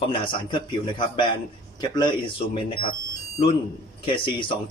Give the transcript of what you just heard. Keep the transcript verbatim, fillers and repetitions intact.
ความหนาสารเคลือบผิวนะครับ แบรนด์ Kepler Instrument นะครับ รุ่น เค ซี สอง